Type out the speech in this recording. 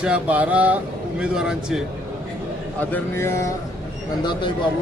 12 उमेदवारांचे आदरणीय नंदाताई बाबू.